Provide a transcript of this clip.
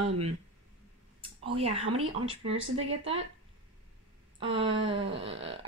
Oh yeah, how many entrepreneurs did they get that? I